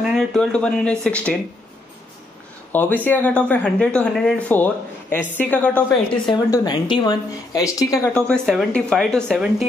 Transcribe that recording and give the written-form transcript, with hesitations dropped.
112 to 116, OBC का cut off है 100 to 104, SC का कट ऑफ है 87 to 91, ST का कट ऑफ है 75 to 70।